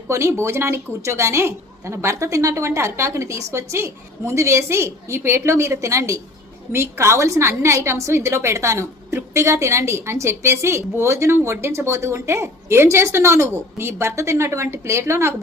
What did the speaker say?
కొని భోజనానికి కూర్చోగానే తన భర్త తిన్నటువంటి అరిటాకుని తీసుకొచ్చి ముందు వేసి, ఈ ప్లేట్లో మీరు తినండి, మీకు కావలసిన అన్ని ఐటమ్స్ ఇందులో పెడతాను, తృప్తిగా తినండి అని చెప్పేసి భోజనం వడ్డించబోతూ ఉంటే, ఏం చేస్తున్నావు నువ్వు? నీ భర్త తిన్నటువంటి ప్లేట్లో నాకు